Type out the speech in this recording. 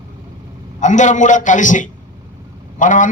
అందరం కూడా కలిసి మనం.